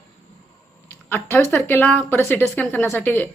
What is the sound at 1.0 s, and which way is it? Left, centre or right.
Speech, left.